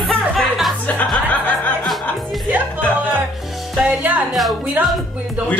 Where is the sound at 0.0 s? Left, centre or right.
Centre.